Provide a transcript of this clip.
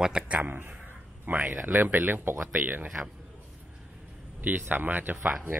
วัตกรรม ใหม่แล้วเริ่มเป็นเรื่องปกติแล้วนะครับ ที่สามารถจะฝากเงิน